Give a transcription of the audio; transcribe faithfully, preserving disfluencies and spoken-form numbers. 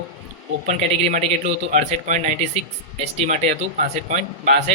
Open category માટે કેટલું હતું? અડસઠ point ninety six. ST માટે હતું પાસઠ પોઈન્ટ બાસઠ.